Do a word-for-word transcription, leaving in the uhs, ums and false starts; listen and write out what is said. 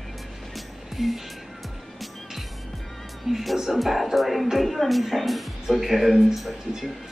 Thank you. I feel so bad though I didn't get you anything. It's okay, I didn't expect you to.